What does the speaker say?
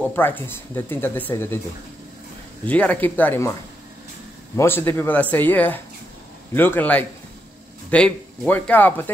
or practice the thing that they say that they do. You got to keep that in mind. Most of the people that say, yeah, looking like they work out, but they